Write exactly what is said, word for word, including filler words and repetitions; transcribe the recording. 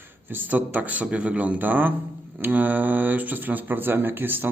Więc to tak sobie wygląda. E, już przed chwilą sprawdzałem, jaki jest stan.